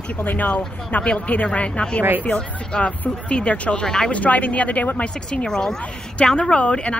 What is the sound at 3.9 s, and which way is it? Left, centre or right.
Speech, left.